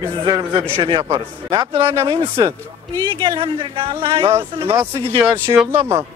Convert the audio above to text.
Biz üzerimize düşeni yaparız. Ne yaptın annem, iyi misin? İyi elhamdülillah. Allah hayırlısını. Nasıl gidiyor, her şey yolunda mı?